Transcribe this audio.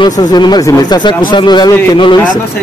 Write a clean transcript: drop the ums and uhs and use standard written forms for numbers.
No estás haciendo mal, si me estás acusando de algo que no lo hice.